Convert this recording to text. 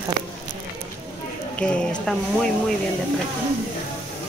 Que están muy muy bien de precio.